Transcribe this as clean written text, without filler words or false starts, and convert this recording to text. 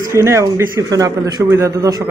স্ক্রিনে এবং ডিসক্রিপশনে আপনাদের সুবিধার্থে দর্শক।